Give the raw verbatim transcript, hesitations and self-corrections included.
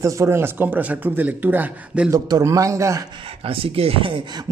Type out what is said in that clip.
Estas fueron las compras al club de lectura del doctor Manga. Así que...